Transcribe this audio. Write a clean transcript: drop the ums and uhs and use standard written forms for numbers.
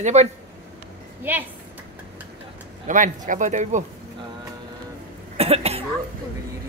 Jepun. Yes. Leman, cakap apa untuk ibu? Elok, jaga diri.